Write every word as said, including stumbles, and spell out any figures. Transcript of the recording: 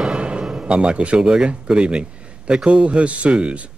I'm Michael Schilberger. Good evening. They call her Suze.